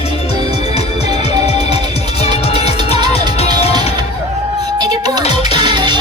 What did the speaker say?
이게.